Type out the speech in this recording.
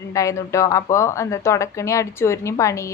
ഉണ്ടായിരുന്നു കേട്ടോ. അപ്പോൾ എന്താ തുടക്കണി അടിച്ചോരിനും പണി.